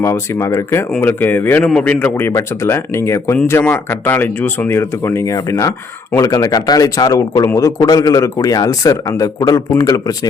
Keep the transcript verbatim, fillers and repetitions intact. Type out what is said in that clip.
அவசியமாக இருக்குது. உங்களுக்கு வேணும் அப்படின்ற கூடிய பட்சத்தில் நீங்கள் கொஞ்சமாக கற்றாழை ஜூஸ் வந்து எடுத்துக்கொண்டீங்க அப்படின்னா, உங்களுக்கு அந்த கற்றாழை சாறு உட்கொள்ளும் போது குடல்கள் இருக்கக்கூடிய அல்சர், அந்த குடல் புண்கள் பிரச்சனை.